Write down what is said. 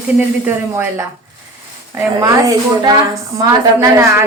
পলিথিনের ভিতরে ময়লা, মানে মাছ গোটা মাছ, না না।